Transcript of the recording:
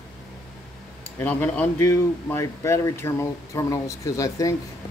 And I'm going to undo my battery terminals because I think